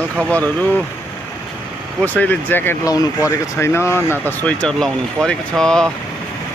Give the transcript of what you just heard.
खबरहरू कसैले ज्याकेट लाउनु परेको छैन, न त स्वेटर लाउनु परेको छ।